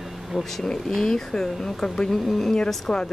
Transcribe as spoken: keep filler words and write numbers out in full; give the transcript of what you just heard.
В общем, и их, ну, как бы не раскладывают.